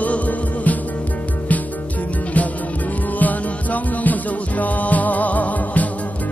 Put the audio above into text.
Thim lal luan chang zo ta.